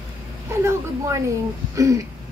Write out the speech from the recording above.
Hello, good morning.